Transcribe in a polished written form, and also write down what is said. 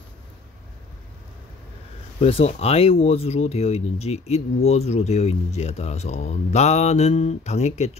그래서 I was로 되어 있는지 it was로 되어 있는지에 따라서 나는 당했겠죠.